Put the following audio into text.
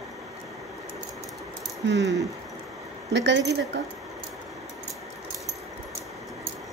ବେକ ଦେଖି, ବେକ।